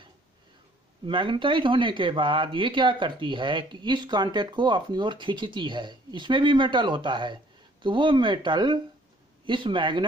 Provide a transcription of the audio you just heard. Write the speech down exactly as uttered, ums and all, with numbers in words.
Magnetise होने के बाद ये क्या करती है कि इस कांटेक्ट को अपनी ओर खींचती है। इसमें भी मेटल होता है, तो वो मेटल इस मैग्नेट।